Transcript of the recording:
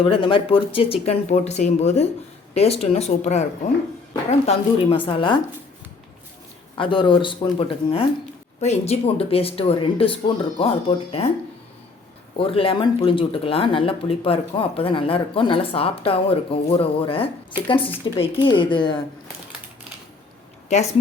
விட இந்த மாதிரி பொரிச்ச சிக்கன் போட்டு செய்யும்போது டேஸ்ட் இன்னும் சூப்பராக இருக்கும். அப்புறம் தந்தூரி மசாலா அது ஒரு ஸ்பூன் போட்டுக்கோங்க. இப்போ இஞ்சி பூண்டு பேஸ்ட்டு ஒரு 2 ஸ்பூன் இருக்கும், அது போட்டுட்டேன். ஒரு லெமன் புளிஞ்சு விட்டுக்கலாம். நல்லா புளிப்பாக இருக்கும், அப்போ தான் நல்லாயிருக்கும், நல்லா சாஃப்டாகவும் இருக்கும். ஊற ஊற சிக்கன் 65க்கு இது காஷ்மீர்.